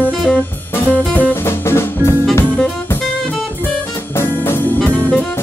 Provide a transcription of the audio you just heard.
(no speech)